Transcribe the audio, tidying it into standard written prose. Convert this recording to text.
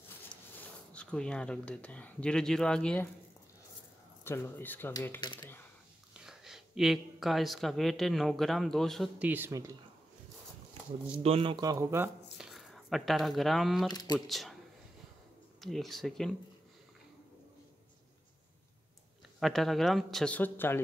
इसको यहाँ रख देते हैं। 0 0 आ गया है। चलो इसका वेट करते हैं। एक का इसका वेट है 9 ग्राम 230 मिली और दोनों का होगा 18 ग्राम और कुछ, एक सेकेंड, 18 ग्राम 640।